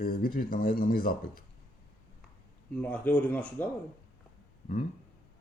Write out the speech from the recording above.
Відповідь на мій запит. Ну, а Григорівна що дала? М?